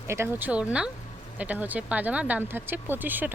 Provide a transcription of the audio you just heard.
এটা হচ্ছে ওড়না, এটা হচ্ছে পাজামা, দাম থাকছে 2500।